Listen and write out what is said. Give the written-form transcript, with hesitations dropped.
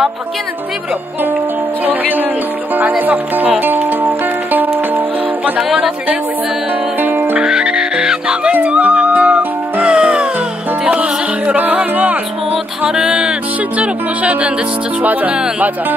아, 밖에는 테이블이 없고 저기는 좀 안에서. 오빠 낭만을 즐기고 있어. 아, 너무 좋아. 어디 갔지? 여러분 한번 저 달을 실제로 보셔야 되는데 진짜 저거는 맞아.